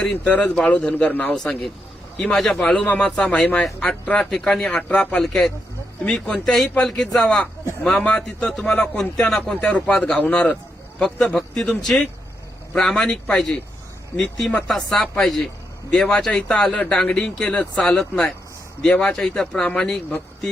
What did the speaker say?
करीन तरच बाळू धनगर नाव सांगेन. ही माझ्या बाळू मामाचा महिमा आहे. 18 ठिकाणी 18 पालख्या आहेत. तुम्ही कोणत्याही पालखीत जावा, मामा तिथं तुम्हाला कोणत्या ना कोणत्या रूपात घावणारच. फक्त भक्ती तुमची प्रामाणिक पाहिजे, नीतिमत्ता साफ पाहिजे. देवाच्या इथं आलं डांगडिंग केलं चालत नाही. देवाच्या इथं प्रामाणिक भक्ती.